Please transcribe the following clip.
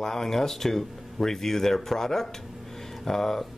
Allowing us to review their product.